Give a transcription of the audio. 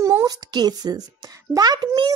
Most cases. That means